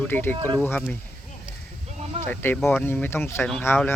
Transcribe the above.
เด็กๆก็รู้ครับนี่ ใส่เตะบอลนี่ไม่ต้องใส่รองเท้าเลย